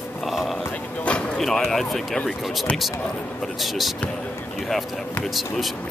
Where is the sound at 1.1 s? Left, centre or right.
Centre.